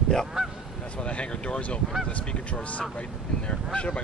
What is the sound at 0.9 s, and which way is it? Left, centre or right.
Speech, left.